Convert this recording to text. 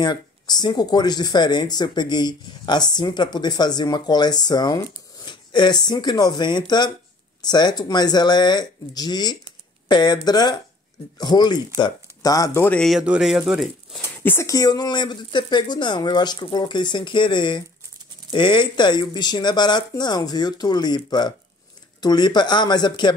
Cinco cores diferentes, eu peguei assim para poder fazer uma coleção. É R$ 5,90, certo? Mas ela é de pedra rolita, tá? Adorei, adorei, adorei. Isso aqui eu não lembro de ter pego, não. Eu acho que eu coloquei sem querer. Eita, e o bichinho não é barato não, viu? Tulipa. Tulipa, ah, mas é porque é